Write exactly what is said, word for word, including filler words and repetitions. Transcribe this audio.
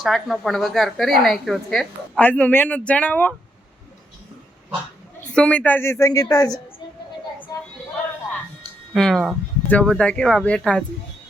શાકનો પણ વઘાર કરી નાખ્યો છે. આજનું મેનુ જણાવો સુમિતાજી, સંગીતાજી. હા, જો બધા કેવા બેઠા છે.